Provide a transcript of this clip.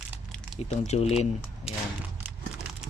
Itong Julin. Ayan.